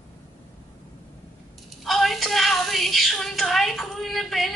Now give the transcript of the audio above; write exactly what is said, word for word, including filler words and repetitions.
Heute habe ich schon drei grüne Bälle.